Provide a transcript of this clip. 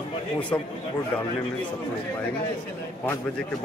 वो सब वोट डालने में सफल हो पाएंगे। 5 बजे के।